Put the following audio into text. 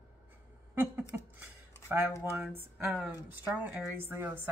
Five of Wands. Strong Aries, Leo,